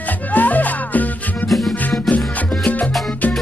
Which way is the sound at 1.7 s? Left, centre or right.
Left.